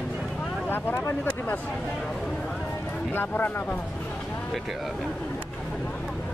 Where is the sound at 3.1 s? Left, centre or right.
Left.